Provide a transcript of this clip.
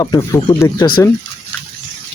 আপনি পুকুর দেখতেছেন।